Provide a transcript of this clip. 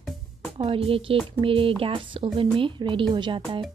और ये केक मेरे गैस ओवन में रेडी हो जाता है।